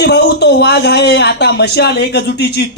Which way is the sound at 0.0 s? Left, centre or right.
Left.